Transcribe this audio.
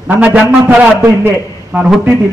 ನನ್ನ ಜನ್ಮಸ್ಥಳ ಅದು ಇಲ್ಲೇ, ನಾನು ಹುಟ್ಟಿದ್ದು.